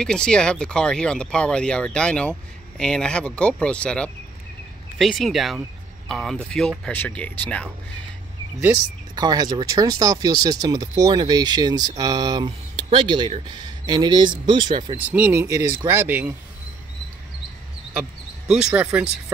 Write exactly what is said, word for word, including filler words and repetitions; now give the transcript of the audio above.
You can see I have the car here on the Power by the Hour dyno, and I have a GoPro set up facing down on the fuel pressure gauge. Now, this car has a return style fuel system with the four Innovations um, regulator, and it is boost reference, meaning it is grabbing a boost reference from